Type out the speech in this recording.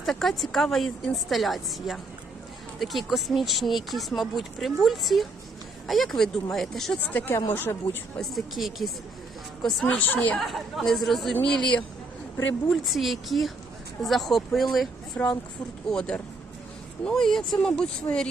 Така цікава інсталяція. Такі космічні якісь, мабуть, прибульці. А як ви думаєте, що це таке може бути? Ось такі якісь космічні незрозумілі прибульці, які захопили Франкфурт Одер. Ну і це, мабуть, своєрідна.